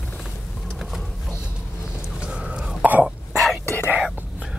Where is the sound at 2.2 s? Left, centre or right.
Centre.